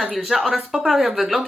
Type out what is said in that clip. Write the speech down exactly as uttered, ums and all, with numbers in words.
Nawilża oraz poprawia wygląd.